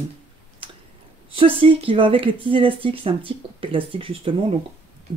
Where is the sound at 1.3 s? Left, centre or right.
Right.